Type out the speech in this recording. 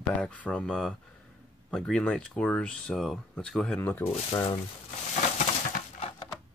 Back from my Greenlight scores, so let's go ahead and look at what we found.